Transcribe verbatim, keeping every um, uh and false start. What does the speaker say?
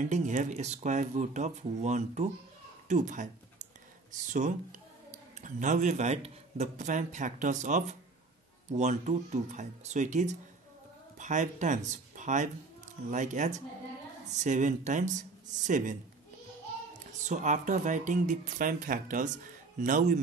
Finding here square root of one two two five. So now we write the prime factors of one two two five. So it is five times five like as seven times seven. So after writing the prime factors, now we